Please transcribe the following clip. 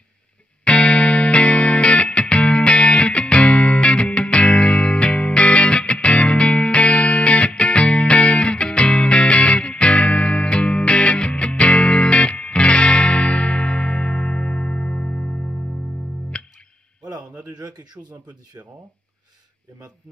Voilà, on a déjà quelque chose d'un peu différent. Et maintenant,